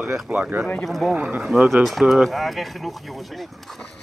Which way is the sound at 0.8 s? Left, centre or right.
Centre.